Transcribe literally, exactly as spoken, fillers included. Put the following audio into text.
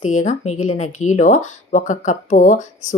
తీయగా మిగిలిన గీలో ఒక కప్పు.